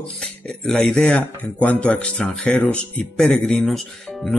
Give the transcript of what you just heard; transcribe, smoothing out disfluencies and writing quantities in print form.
La idea en cuanto a extranjeros y peregrinos no